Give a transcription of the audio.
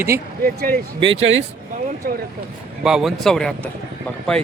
किती? 42. 42. 52 74. 52 74. बघा, पाहिजे.